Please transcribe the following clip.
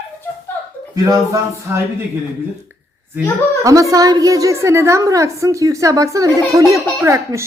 Birazdan sahibi de gelebilir. Zeynep. Ama sahibi gelecekse neden bıraksın ki Yüksel? Baksana, bir de koli yapıp bırakmış.